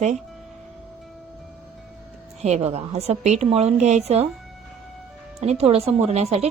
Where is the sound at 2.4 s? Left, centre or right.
Right.